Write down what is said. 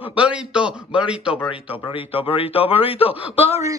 Burrito, burrito, burrito, burrito, burrito, burrito, burrito.